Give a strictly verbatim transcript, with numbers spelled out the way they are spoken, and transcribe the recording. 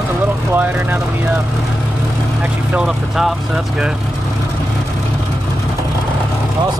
It's a little quieter now that we uh, actually filled up the top, so that's good. Also,